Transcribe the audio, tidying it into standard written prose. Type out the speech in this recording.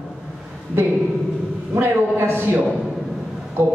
De una evocación.